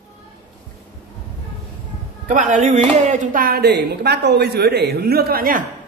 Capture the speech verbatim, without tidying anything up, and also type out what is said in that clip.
Các bạn là lưu ý chúng ta để một cái bát tô bên dưới để hứng nước các bạn nhá.